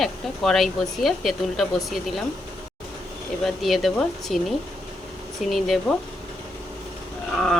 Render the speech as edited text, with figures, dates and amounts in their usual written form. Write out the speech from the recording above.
একটা কড়াই বসিয়ে তেঁতুলটা বসিয়ে দিলাম। এবার দিয়ে দেব চিনি। চিনি দেব। আর।